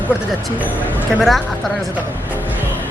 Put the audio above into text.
করতে যাচ্ছি। ক্যামেরা আপনার কাছে তখন।